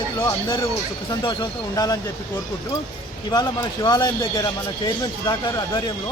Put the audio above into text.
లో అందరూ సుఖ సంతోషాలతో ఉండాలని చెప్పి కోరుకుంటూ ఇవాళ మన శివాలయం దగ్గర మన చైర్మన్ సుధాకర్ ఆధ్వర్యంలో.